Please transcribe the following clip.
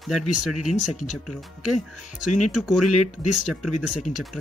that we studied in second chapter. Okay, so you need to correlate this chapter with the second chapter.